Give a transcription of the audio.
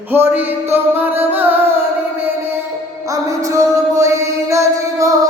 হরি তোমার বাণী মেনে আমি চলবো এই না জীবন।